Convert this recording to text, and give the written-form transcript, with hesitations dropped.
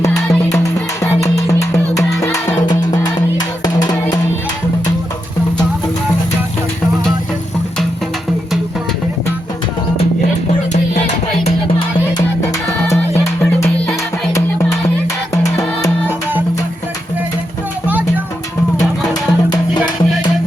ఎప్పుడు పిల్లలపై నిలపాలే జాగ్రత్త, ఎప్పుడు పిల్లలపై నిలపాలే జాగ్రత్త. ప్రమాదాలు పసిగడితే ఎంతో భాగ్యం.